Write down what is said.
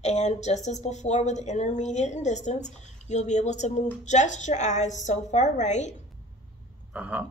And just as before with intermediate and distance, you'll be able to move just your eyes so far right.